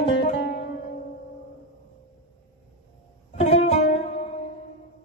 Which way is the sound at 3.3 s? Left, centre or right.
Left.